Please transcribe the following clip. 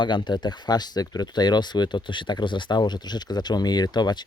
Te chwasty, które tutaj rosły, to się tak rozrastało, że troszeczkę zaczęło mnie irytować.